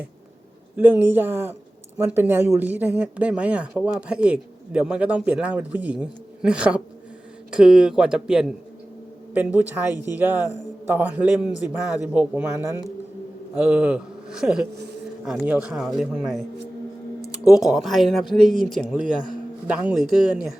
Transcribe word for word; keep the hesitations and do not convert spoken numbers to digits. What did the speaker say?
เรื่องนี้จะมันเป็นแนวยูริได้ได้ไหมอ่ะ เพราะว่าพระเอกเดี๋ยวมันก็ต้องเปลี่ยนร่างเป็นผู้หญิงนะครับ คือกว่าจะเปลี่ยน เป็นผู้ชายอีกทีก็ตอนเล่มสิบห้าสิบหกประมาณนั้น เออ อ่านี่คร่าวๆเล่มข้างใน โอ้ขออภัยนะครับ ถ้าได้ยินเสียงเรือ ดังเหลือเกินเนี่ย